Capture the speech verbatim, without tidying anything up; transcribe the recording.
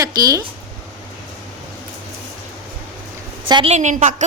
Lucky. సర్లే, నేను పక్క.